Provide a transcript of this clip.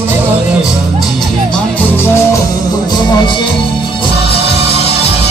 মান পরিচয় পরিক্রমা হচ্ছে।